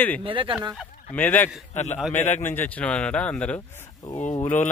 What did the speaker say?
మెదక్ అన్న. మెదక్, అట్లా మెదక్ నుంచి వచ్చినాం అన్నమాట అందరూ. ఊళ్ళో.